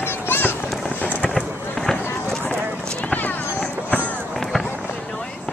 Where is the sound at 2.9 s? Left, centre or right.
Left.